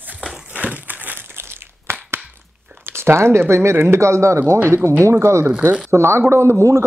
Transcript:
Stand எப்பயுமே 2 கால் தான் இருக்கும், இதுக்கு 3 கால் இருக்குது. ஸோ நான் கூட வந்து 3